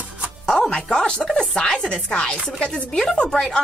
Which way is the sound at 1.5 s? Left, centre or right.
Left.